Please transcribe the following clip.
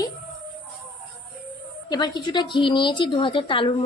এবার কিছুটা ঘি নিয়েছি, দু হাতের তালুর।